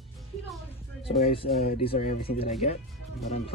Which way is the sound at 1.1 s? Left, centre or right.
Centre.